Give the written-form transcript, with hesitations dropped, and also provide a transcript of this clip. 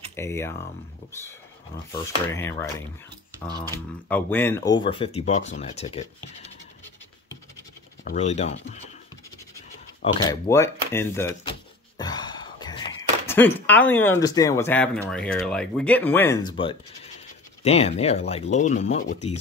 a whoops, first grade handwriting, a win over 50 bucks on that ticket. I really don't. Okay, what in the... Okay. I don't even understand what's happening right here. Like, we're getting wins, but damn, they are like loading them up with these.